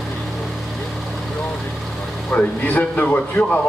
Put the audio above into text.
Voilà, une dizaine de voitures avant.